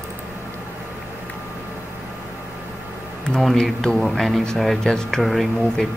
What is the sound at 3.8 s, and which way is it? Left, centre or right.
Speech, centre.